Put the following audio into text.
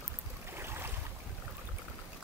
(no speech)